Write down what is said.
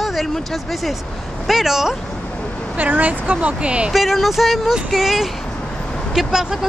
De él muchas veces, pero no es como que... Pero no sabemos qué pasa con